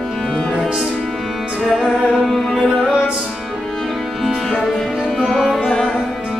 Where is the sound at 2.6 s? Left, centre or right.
Left.